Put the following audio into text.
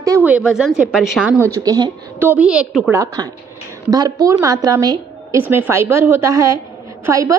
हुए वज़न से परेशान हो चुके हैं तो भी एक टुकड़ा खाएं। भरपूर मात्रा में इसमें फाइबर होता है। फाइबर।